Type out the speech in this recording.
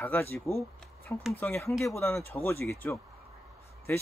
작아지고 상품성이 한 개보다는 적어지겠죠.